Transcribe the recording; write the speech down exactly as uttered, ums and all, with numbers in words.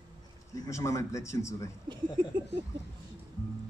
Ich leg mir schon mal mein Blättchen zurecht.